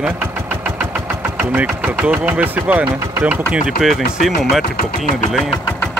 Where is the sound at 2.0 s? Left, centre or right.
Right.